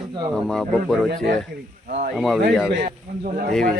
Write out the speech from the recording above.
આમાં બપોર વચ્ચે આમાં આવે એવી.